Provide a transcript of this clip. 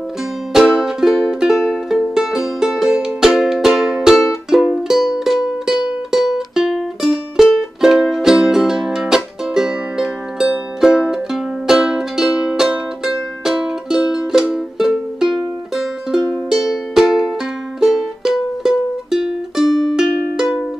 (no speech)